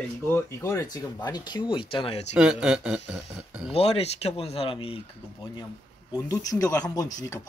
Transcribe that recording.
이거를 지금 많이 키우고 있잖아요, 지금. 우화를 시켜본 사람이 그거 뭐냐, 온도 충격을 한번 주니까.